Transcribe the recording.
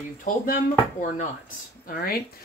You've told them or not, all right?